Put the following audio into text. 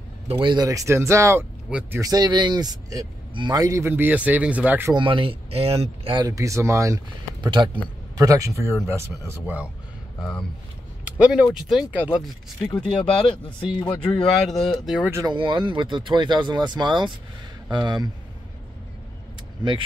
The way that extends out with your savings, it might even be a savings of actual money and added peace of mind, protection for your investment as well. Let me know what you think. I'd love to speak with you about it and see what drew your eye to the original one with the 20,000 less miles. Make